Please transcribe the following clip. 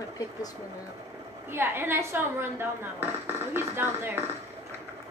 Pick this one up. Yeah, and I saw him run down that way. So he's down there.